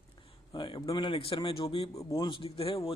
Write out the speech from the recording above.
Abdominal x ray में जो भी बोन्स दिखते हैं वो।